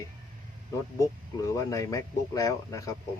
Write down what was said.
โน้ตบุ๊กหรือว่าใน MacBook แล้วนะครับผม